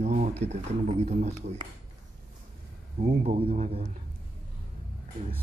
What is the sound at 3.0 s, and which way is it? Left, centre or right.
Speech, right.